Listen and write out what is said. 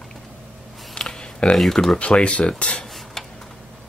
And then you could replace it.